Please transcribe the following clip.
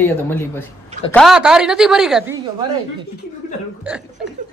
તો મળી પછી. કા તારી નથી ભરી ગયા? પી ગયો ભરાઈ.